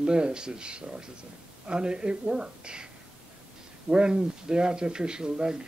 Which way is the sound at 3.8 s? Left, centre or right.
Right.